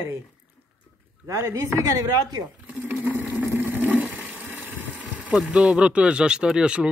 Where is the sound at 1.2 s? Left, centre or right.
Right.